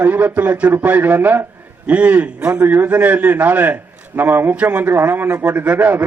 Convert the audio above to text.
50 ಲಕ್ಷ ರೂಪಾಯಿಗಳನ್ನ ಈ ಒಂದು ಯೋಜನೆಯಲ್ಲಿ ನಾಳೆ ನಮ್ಮ ಮುಖ್ಯಮಂತ್ರಿ ಹಣವನ್ನು ಕೊಟ್ಟಿದ್ದಾರೆ. ಅದರ.